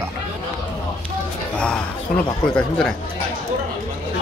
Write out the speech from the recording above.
아, 손을 바꾸니까 힘드네.